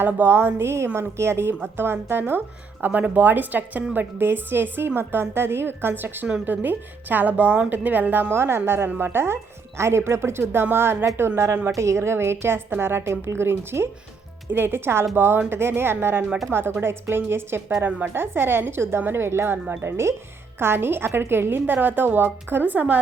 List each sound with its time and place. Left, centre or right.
0.0 s a woman's voice: right
11.8 s a woman's voice: right